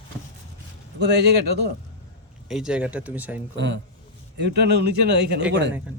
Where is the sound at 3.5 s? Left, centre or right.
Right.